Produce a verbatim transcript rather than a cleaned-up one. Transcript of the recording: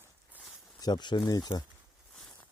Ця пшениця.